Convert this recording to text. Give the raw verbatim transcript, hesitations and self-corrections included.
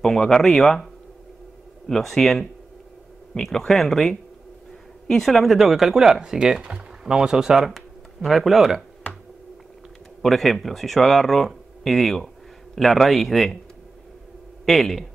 Pongo acá arriba los cien microhenry y solamente tengo que calcular, así que vamos a usar una calculadora. Por ejemplo, si yo agarro y digo la raíz de L.